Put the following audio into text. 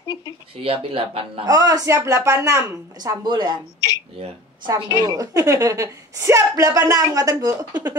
Siap 86. Oh, siap 86. Sambo ya. Iya. Sambo. Siap 86 ngoten, Bu.